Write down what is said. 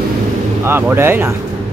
Bộ đế nè.